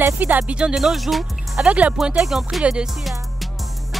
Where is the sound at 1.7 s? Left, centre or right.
Centre.